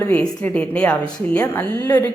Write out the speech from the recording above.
വേസ്റ്റിലിടേണ്ട ആവശ്യമില്ല. നല്ലൊരു